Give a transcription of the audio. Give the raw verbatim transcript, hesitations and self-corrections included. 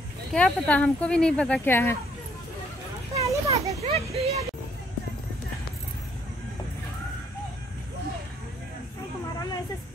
क्या पता, हमको भी नहीं पता क्या है। पहली बार देख रहे। तुम्हारा मैं।